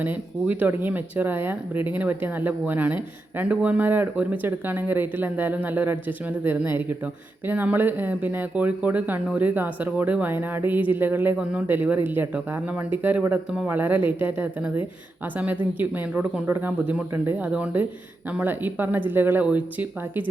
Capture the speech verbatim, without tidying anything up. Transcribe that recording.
കൂവി തുടങ്ങി മെച്ചുവറായ ബ്രീഡിങ്ങിന് പറ്റിയ നല്ല പൂവനാണ്. രണ്ട് പൂവന്മാരെ ഒരുമിച്ച് എടുക്കുകയാണെങ്കിൽ റേറ്റിൽ എന്തായാലും നല്ലൊരു അഡ്ജസ്റ്റ്മെൻറ്റ് തരുന്നതായിരിക്കും കേട്ടോ. പിന്നെ നമ്മൾ പിന്നെ കോഴിക്കോട്, കണ്ണൂർ, കാസർഗോഡ്, വയനാട് ഈ ജില്ലകളിലേക്കൊന്നും ഡെലിവറി ഇല്ല കേട്ടോ. കാരണം വണ്ടിക്കാർ ഇവിടെ എത്തുമ്പോൾ വളരെ ലേറ്റായിട്ടാണ് എത്തുന്നത്. ആ സമയത്ത് എനിക്ക് മെയിൻ റോഡ് കൊണ്ടുകൊടുക്കാൻ ബുദ്ധിമുട്ടുണ്ട്. അതുകൊണ്ട് നമ്മൾ ഈ പറഞ്ഞ ജില്ലകളെ ഒഴിച്ച് ബാക്കി.